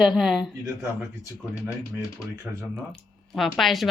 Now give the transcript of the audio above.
হ্যাঁ, ঈদে তো আমরা কিছু করি নাই মেয়ের পরীক্ষার জন্য। পায়েস।